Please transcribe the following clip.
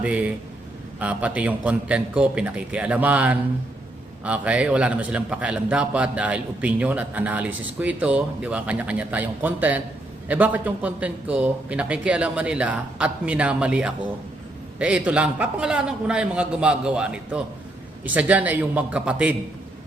Pati yung content ko pinakikialaman. Okay, wala naman silang pakialam dapat dahil opinion at analysis ko ito, di ba? Kanya-kanya tayong content. Eh bakit yung content ko pinakikialaman nila at minamali ako? Eh ito lang, papangalanan ko na yung mga gumagawa nito. Isa dyan ay yung magkapatid.